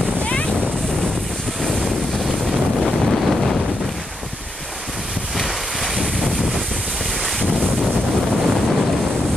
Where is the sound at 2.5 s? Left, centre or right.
Centre.